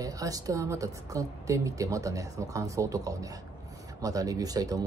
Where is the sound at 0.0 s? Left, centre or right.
Centre.